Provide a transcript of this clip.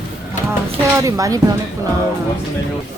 아, 세월이 많이 변했구나.